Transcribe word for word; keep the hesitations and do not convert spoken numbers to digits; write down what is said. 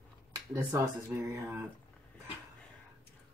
The sauce is very hot.